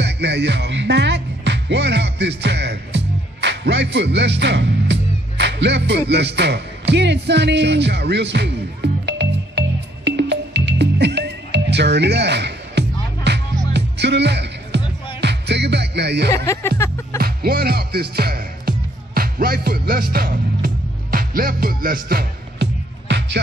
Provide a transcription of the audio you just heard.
Back now, y'all. Back. One hop this time. Right foot, left stump. Left foot, left stump. Get it, Sonny. Cha-cha, real smooth. Turn it out. To the left. Take it back now, y'all. One hop this time. Right foot, left stump. Left foot, left stump.